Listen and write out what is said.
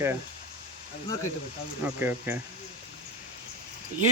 Okay okay.